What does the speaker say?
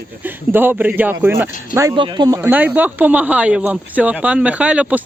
Добре, дякую. Най Бог помагає вам. Все, пан Михайло.